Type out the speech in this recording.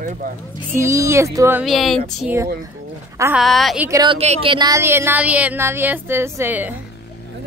Sí, estuvo bien chido. Ajá, y creo que nadie se...